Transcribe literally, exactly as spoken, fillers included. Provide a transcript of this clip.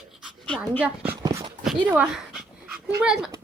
이리 앉아. 이리 와. 흥분하지 마.